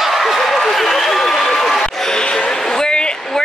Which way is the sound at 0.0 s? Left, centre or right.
Centre.